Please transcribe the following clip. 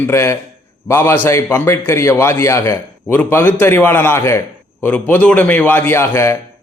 பாபா சாஹிப் அம்பேத்கரிய வாதியாக, ஒரு பகுத்தறிவாளனாக, ஒரு பொது உடைமைவாதியாக.